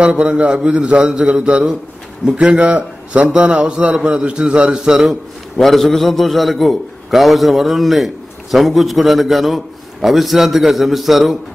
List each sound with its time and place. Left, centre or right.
0.0 s a man's voice: centre
5.6 s a man's voice: centre